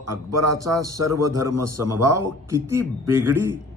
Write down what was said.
अकबराचा सर्व धर्म समभाव किती बेगडी.